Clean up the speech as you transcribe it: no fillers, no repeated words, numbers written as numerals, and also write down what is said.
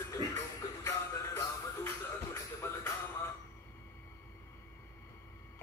लोक उजागर, रामदूत अतुलित बलधामा।